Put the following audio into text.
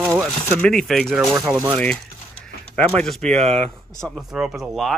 Some minifigs that are worth all the money. That might just be something to throw up as a lot.